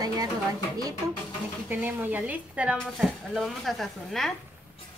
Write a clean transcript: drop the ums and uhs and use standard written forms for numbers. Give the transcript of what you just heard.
Ya rodajeadito. Aquí tenemos ya listo, lo vamos a sazonar.